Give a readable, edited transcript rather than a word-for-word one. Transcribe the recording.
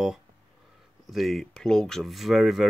The plugs are very, very